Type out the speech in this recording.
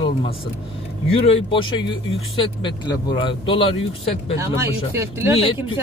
Olmasın. Euro'yu boşa yükseltmediler burayı. Doları yükseltmediler Ama boşa. Niye? yükselttiler de kimse.